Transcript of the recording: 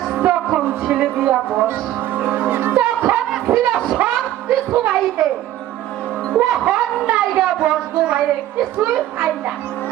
তখন ছিল গিয়া বস, তখন ছিল সব কিছু বাইরে, ও হন নাই গা বস গো বাইরে, কিছুই পাই না।